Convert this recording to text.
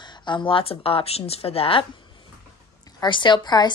Lots of options for that. Our sale price